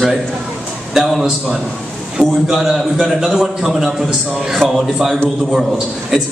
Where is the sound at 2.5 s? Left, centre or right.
Centre.